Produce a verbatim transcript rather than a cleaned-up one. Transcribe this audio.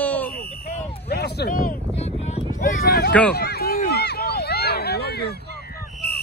Faster. Go.